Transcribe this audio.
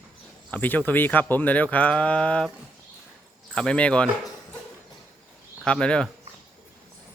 เอาพี่โชคทวีครับผมเดี๋ยวเร็วครับ ครับแม่แม่ก่อน ครับเร็ว